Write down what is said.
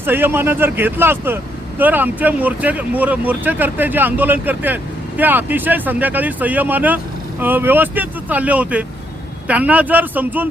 संयमानं जर घेतलं असतं तर आमचे मोर्चेकर्ते जे आंदोलन करते आहेत ते अतिशय संध्याकाळी संयमानं व्यवस्थित चालले होते. त्यांना जर समजून.